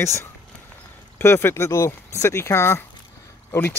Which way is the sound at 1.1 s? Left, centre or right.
Left.